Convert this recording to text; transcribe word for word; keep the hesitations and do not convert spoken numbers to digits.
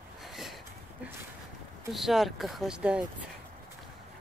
Жарко охлаждается.